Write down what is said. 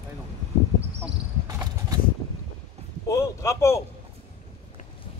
Au drapeau.